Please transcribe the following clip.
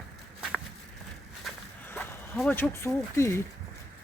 Hava çok soğuk değil.